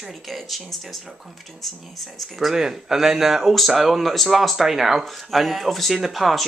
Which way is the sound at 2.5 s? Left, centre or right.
Centre.